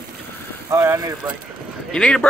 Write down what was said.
All right, I need a break. You need a break?